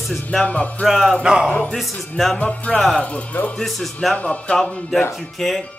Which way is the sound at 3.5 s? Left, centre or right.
Centre.